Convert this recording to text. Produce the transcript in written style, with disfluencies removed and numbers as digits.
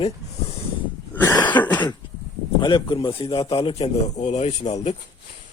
Halep kırmasıydı. Hatta alırken de oğlağı için aldık.